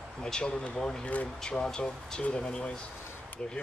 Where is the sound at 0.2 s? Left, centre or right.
Centre.